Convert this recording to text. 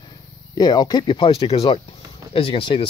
Yeah, I'll keep you posted because, like, as you can see, the